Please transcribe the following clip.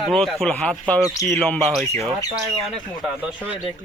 Growthful, হাত পাও কি লম্বা হয়েছে। হাত পায়ে অনেক মোটা, দর্শক।